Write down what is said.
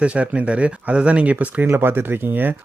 Share பண்ணியிருந்தாரு. அதை தான் நீங்கள் இப்போ ஸ்க்ரீனில் பார்த்துட்டு இருக்கீங்க.